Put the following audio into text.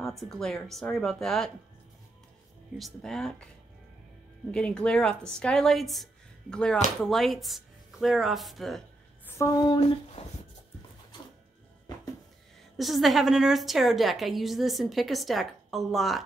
Lots of glare. Sorry about that. Here's the back. I'm getting glare off the skylights, glare off the lights, glare off the phone. This is the Heaven and Earth Tarot deck. I use this in Pick a Stack a lot.